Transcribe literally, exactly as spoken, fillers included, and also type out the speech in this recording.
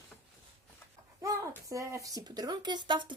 Ну, а це всі подарунки. Ставте.